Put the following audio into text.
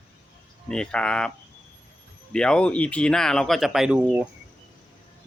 นี่ครับ เดี๋ยว EP หน้าเราก็จะไปดู